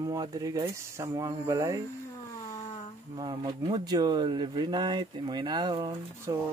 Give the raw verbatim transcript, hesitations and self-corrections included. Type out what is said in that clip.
Mua diri guys sa muang balay. Ma magmodule every night, mga inaron. So.